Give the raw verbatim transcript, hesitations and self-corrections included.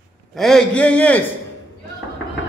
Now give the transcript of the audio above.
Hey, ¿quién es? Yo, papá.